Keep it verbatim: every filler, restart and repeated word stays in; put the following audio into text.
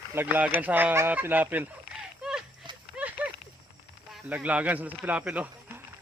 Laglagan sa pilapil. Laglagan sila sa pilapil, oh.